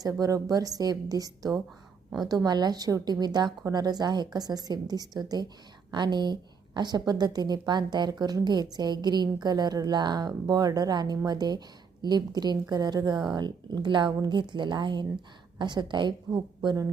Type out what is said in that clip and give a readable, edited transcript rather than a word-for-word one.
बरोबर सेप दिसतो. तुम्हाला शेवटी मी दाखवणारच आहे कसा सेप दिसतो ते. आणि अशा पद्धतीने पान तयार करून घ्यायचे आहे. ग्रीन कलरला बॉर्डर आणि मध्ये lip green colour लावून घेतलेला आहे. अशा टाईप हुक बनवून.